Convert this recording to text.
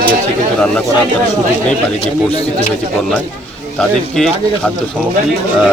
গেছে, কিন্তু রান্না করার তার সুযোগ নেই, বাড়ির যে পরিস্থিতি হয়েছে বন্যায়, তাদেরকে খাদ্য সামগ্রী।